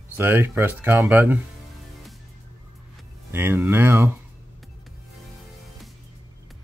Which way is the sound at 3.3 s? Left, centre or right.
Centre.